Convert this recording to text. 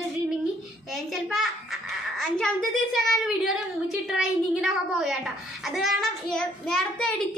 ഉണ്ടെങ്കിൽ ചിലപ്പോൾ അഞ്ചാമത്തെ ദിവസം ഞാൻ വീഡിയോയുടെ മുമ്പിച്ച് ട്രെയിനിങ്ങിനൊക്കെ പോയി കേട്ടോ. അത് കാരണം നേരത്തെ എഡിറ്റ്.